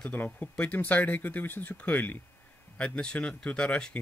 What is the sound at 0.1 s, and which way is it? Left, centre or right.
Speech, left.